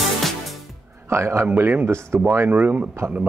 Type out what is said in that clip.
Hi, I'm William. This is the wine room at Putnam.